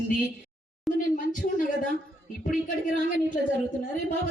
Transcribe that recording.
నేను మంచిగా ఉన్నా కదా, ఇప్పుడు ఇక్కడికి రాగానే ఇట్లా జరుగుతుంది. అరే బాబా.